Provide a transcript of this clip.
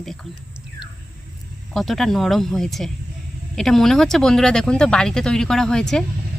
দেখুন কতটা নরম হয়েছে। এটা মনে হচ্ছে বন্ধুরা দেখুন তো বাড়িতে তৈরি করা হয়েছে।